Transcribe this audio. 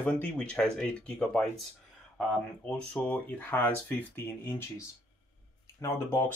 70, which has 8 gigabytes. Also, it has 15 inches. Now the box.